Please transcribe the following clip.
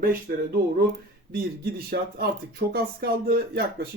5'lere doğru bir gidişat artık çok az kaldı. Yaklaşık